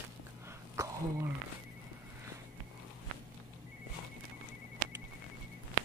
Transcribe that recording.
Car.